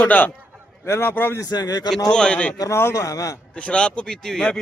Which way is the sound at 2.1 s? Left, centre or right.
Centre.